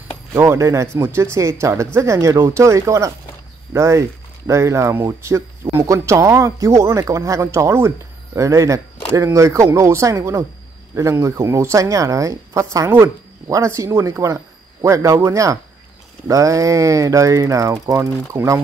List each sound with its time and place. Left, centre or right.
0.3 s speech: right